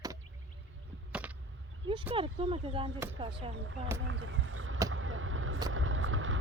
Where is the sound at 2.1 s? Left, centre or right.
Right.